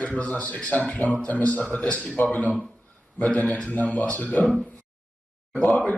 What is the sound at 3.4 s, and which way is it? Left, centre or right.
A man's voice, left.